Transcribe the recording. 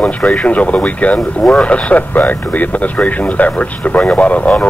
Demonstrations over the weekend were a setback to the administration's efforts to bring about an honorable.